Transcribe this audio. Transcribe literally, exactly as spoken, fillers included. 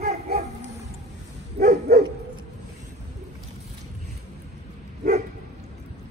(no speech)